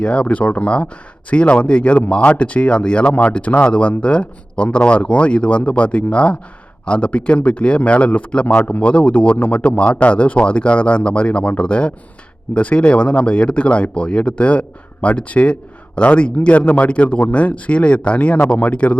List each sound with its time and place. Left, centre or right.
0.0 s speech: left